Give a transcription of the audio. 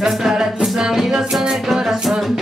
Cantar a tus amigos con el corazón.